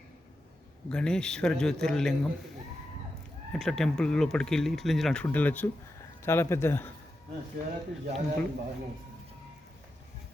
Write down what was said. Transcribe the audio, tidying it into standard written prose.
గణేశ్వర జ్యోతిర్లింగం. ఇట్లా టెంపుల్ లోపలికి వెళ్ళి ఇట్ల నుంచి నడుచుకుంటూ వెళ్ళొచ్చు. చాలా పెద్ద టెంపుల్.